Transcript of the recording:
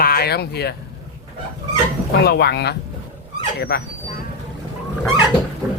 รายนะบางทีอะ ต้องระวังนะ โอเคป่ะ